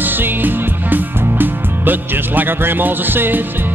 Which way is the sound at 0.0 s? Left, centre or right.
Right.